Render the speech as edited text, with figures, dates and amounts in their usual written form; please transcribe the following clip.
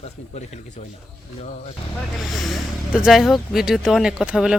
5 minute পরে খেলে কিছু হয় না। তো যাই হোক, ভিডিওতে অনেক কথা বলে।